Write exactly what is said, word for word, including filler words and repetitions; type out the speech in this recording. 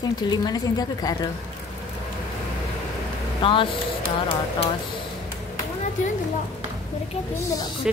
Sing delimane sing ndi aku gak ero. Tos, toro, tos. Mana dia ndelok? Mereka dia ndelok.